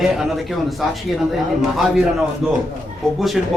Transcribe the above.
ಅನ್ನೋದಕ್ಕೆ ಒಂದು ಸಾಕ್ಷಿ ಏನಂದ್ರೆ, ಇಲ್ಲಿ ಮಹಾವೀರನ ಒಂದು ಕೊಬ್ಬು ಶಿಲ್ಪ.